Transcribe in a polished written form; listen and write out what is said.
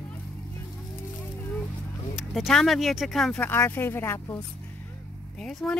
The time of year to come for our favorite apples. There's one.